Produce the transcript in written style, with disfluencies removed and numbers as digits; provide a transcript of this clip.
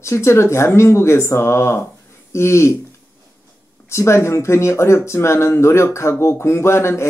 실제로 대한민국에서 이 집안 형편이 어렵지만은 노력하고 공부하는